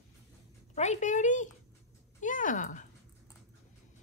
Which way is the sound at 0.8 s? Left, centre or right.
Left.